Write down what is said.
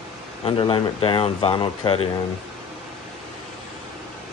Underlayment down, vinyl cut in.